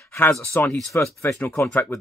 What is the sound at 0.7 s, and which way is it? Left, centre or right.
Speech, centre.